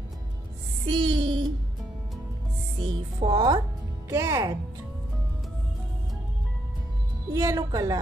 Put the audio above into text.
C. C for cat. Yellow color.